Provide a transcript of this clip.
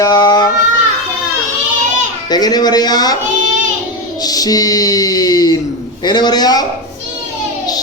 എങ്ങനെ പറയാ? ഷീൻ. എങ്ങനെ പറയാ?